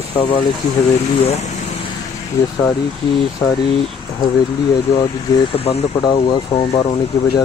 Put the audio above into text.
वाले की हवेली है। ये सारी की सारी हवेली है जो आज गेट बंद पड़ा हुआ सोमवार होने की वजह।